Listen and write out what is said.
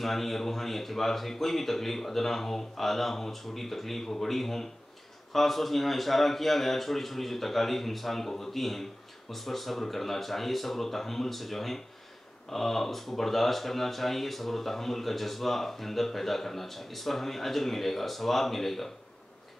जिस्मानी या रूहानी एतबार से कोई भी तकलीफ़ अदना हो, आला हो, छोटी तकलीफ़ हो, बड़ी हो, ख़ास तौर से यहाँ इशारा किया गया छोटी छोटी जो तकालीफ इंसान को होती हैं उस पर सब्र करना चाहिए। सब्र व तहम्मुल से जो है उसको बर्दाश्त करना चाहिए। सब्र व तहम्मुल का जज्बा अपने अंदर पैदा करना चाहिए। इस पर हमें अजर मिलेगा, सवाब मिलेगा।